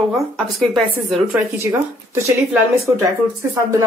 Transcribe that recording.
होगा। आप इसको एक बार ऐसे जरूर ट्राई कीजिएगा। तो चलिए फिलहाल मैं इसको ड्राई फ्रूट्स के साथ बना।